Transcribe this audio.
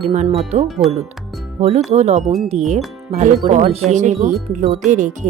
পরিমাণ মতো হলুদ। হলুদ ও লবণ দিয়ে ভালো করে মিশিয়ে নেব। লোতে রেখে।